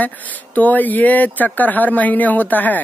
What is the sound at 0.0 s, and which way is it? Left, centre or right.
Speech, left.